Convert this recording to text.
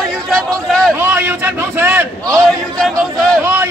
要真普選！我要真普選！我要真普選！我。